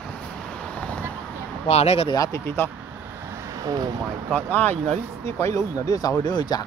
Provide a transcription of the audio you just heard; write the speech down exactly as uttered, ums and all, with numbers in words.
哇！呢個地下跌幾多？Oh my god！啊，原來呢啲鬼佬原來呢個時候佢哋都去摘。